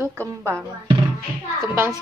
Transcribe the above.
Kembang. Kembang.